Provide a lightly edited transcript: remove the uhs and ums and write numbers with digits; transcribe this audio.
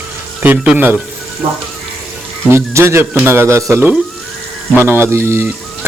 తింటున్నారు. నిజం చెప్తున్నా కదా, అసలు మనం అది.